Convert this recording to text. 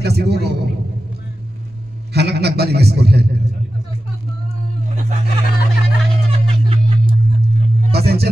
Na siguro, hanak nagbalin nga school head. Pasensya.